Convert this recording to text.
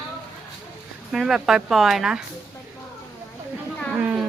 มันแบบปล่อยๆนะ